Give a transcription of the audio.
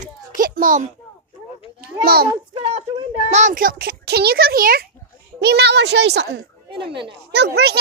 Okay, Mom. Mom. Yeah, Don't spit out the window. Mom, can you come here? Me and Matt want to show you something. In a minute. No, right now.